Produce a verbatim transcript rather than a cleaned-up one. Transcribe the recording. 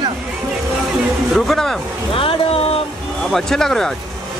रुको ना ma'am. Madam आप अच्छे लग रहे हो आज।